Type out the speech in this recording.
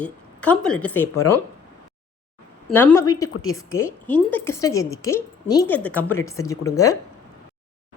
கம்பு லட்டு செய்ய போகிறோம். நம்ம வீட்டு குட்டீஸ்க்கு இந்த கிருஷ்ண ஜெயந்திக்கு நீங்கள் இந்த கம்பு லட்டு செஞ்சு கொடுங்க.